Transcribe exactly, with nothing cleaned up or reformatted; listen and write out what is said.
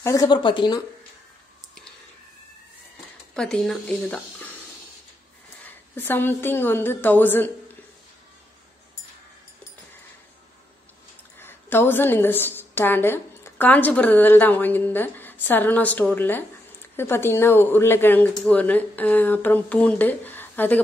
அதுக்கப்புறம் பார்த்தீங்கன்னா பார்த்தீங்கன்னா இதுதான் சம்திங் வந்து தௌசண்ட் தௌசண்ட் இந்த ஸ்டாண்டு காஞ்சிபுரத்தில் தான் வாங்கியிருந்தேன், சரவணா ஸ்டோரில். இது பார்த்தீங்கன்னா உருளைக்கிழங்குக்கு ஒன்று, அப்புறம் பூண்டு, அதுக்கு.